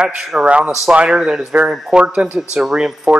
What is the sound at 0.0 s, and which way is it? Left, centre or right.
A man's voice, centre.